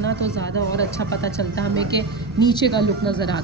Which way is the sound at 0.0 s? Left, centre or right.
Right.